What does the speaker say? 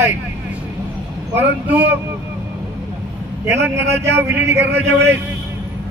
परंतु तेलंगणाच्या विलिनीकरणाच्या वेळेस.